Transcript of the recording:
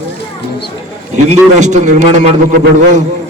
ಹಿಂದೂ ರಾಷ್ಟ್ರ ನಿರ್ಮಾಣ ಮಾಡ್ಬೇಕು ಬೇಡವೋ?